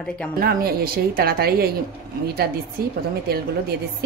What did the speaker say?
কেমন না, আমি এসেই তাড়াতাড়ি এই ইটা দিচ্ছি। প্রথমে তেলগুলো দিয়ে দিচ্ছি।